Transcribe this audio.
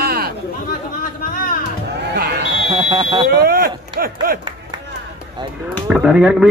Semangat, semangat, semangat. Pertandingan.